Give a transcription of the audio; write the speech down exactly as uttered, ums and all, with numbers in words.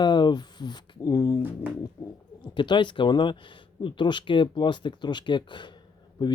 В- м, китайська, вона, ну, трошки пластик, трошки як.